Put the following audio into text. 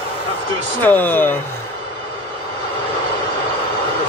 After